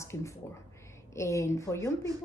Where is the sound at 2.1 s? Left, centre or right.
Centre.